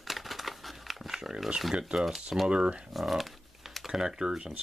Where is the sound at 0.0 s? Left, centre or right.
Centre.